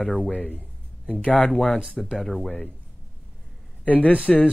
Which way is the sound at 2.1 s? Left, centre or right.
Centre.